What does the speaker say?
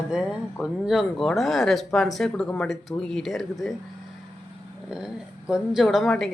அது கொஞ்சம் கூட ரெஸ்பான்ஸே கொடுக்க மாட்டேங்குது, தூங்கிக்கிட்டே இருக்குது. கொஞ்சம் விட மாட்டேங்குது.